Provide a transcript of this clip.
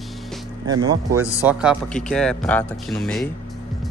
É a mesma coisa, só a capa aqui que é prata aqui no meio.